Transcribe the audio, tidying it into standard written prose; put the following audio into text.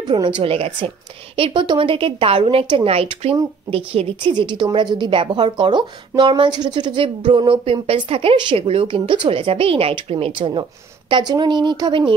ব্রণ চলে গেছে। এরপর তোমাদেরকে দারুণ একটা নাইট ক্রিম দেখিয়ে দিচ্ছি, যেটি তোমরা যদি ব্যবহার করো নর্মাল ছোট ছোট যে ব্রণ পিম্পলস থাকে না, সেগুলোও কিন্তু চলে যাবে এই নাইট ক্রিমের জন্য। তার জন্য নিয়ে নিতে হবে।